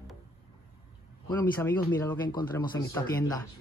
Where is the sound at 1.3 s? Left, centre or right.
Centre.